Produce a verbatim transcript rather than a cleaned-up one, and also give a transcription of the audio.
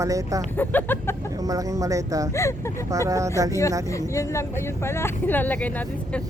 Maleta. Yung malaking maleta para dalhin natin dito. Yun lang, yun pala. Ilalagay natin sa.